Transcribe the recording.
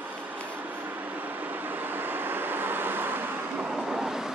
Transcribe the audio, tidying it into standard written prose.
(no speech)